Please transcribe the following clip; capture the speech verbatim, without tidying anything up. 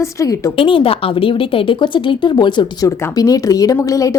Tree കിട്ടും. ഇനി എന്താ, അവിടെ ഇവിടേക്കായിട്ട് കുറച്ച് ഗ്ലിറ്റർ ബോൾസ് ഒട്ടിച്ചു കൊടുക്കാം. പിന്നെ ട്രീയുടെ മുകളിലായിട്ട്.